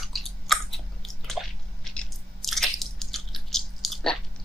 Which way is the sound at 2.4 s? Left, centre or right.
Centre.